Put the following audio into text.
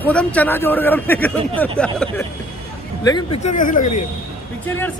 खुद हम चना जोड़ कर अपने अंदर जा रहे हैं। लेकिन पिक्चर कैसी लग रही है? पिक्चर यार।